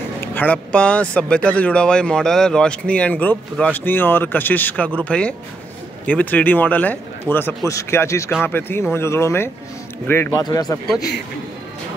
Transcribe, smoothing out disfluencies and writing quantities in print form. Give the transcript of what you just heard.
हड़प्पा सभ्यता से जुड़ा हुआ ये मॉडल है, रोशनी एंड ग्रुप, रोशनी और कशिश का ग्रुप है ये। ये भी 3D model है, पूरा सब कुछ, क्या चीज़ कहाँ पे थी मोहनजोदड़ो में, ग्रेट बाथ वगैरह सब कुछ।